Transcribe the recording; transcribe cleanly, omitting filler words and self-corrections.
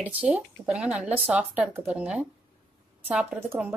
ஆயிடுச்சு. பாருங்க, நல்லா சாஃப்டாக இருக்குது பாருங்க. சாப்பிட்றதுக்கு ரொம்ப